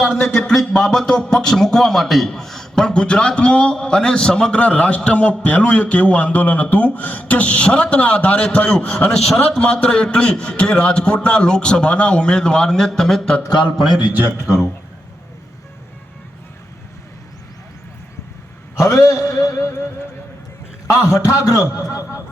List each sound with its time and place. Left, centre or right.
0.3 s a man's voice: centre
14.0 s a man's voice: right
18.8 s a man's voice: left
20.8 s a man's voice: left